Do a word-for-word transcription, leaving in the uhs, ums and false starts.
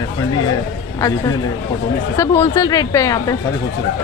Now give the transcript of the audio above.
है, अच्छा, सब होलसेल रेट पे है यहाँ पे। सारे होलसेल।